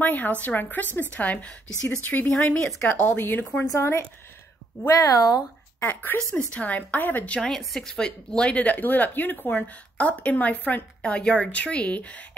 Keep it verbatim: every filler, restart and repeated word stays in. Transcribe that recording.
My house around Christmas time. Do you see this tree behind me? It's got all the unicorns on it. Well, at Christmas time, I have a giant six foot lighted up, lit up unicorn up in my front uh, yard tree.